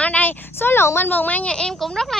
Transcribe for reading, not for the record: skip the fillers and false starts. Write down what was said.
Đây, số lượng bên vườn mai nhà em cũng rất là